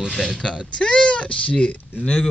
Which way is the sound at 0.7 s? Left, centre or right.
Left.